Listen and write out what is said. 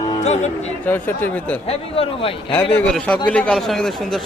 64। 64-র ভিতর। হেভি গরু ভাই। হেভি গরু, সবগুলি কালেকশন কিন্তু সুন্দর।